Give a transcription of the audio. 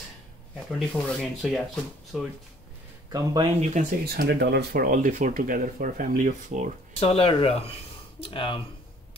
Yeah, 24 again. So yeah, so it combined, you can say it's $100 for all the four together for a family of four. It's all our.